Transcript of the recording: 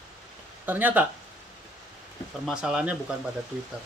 Ternyata permasalahannya bukan pada Twitter.